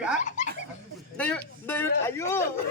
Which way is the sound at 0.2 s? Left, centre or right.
Left.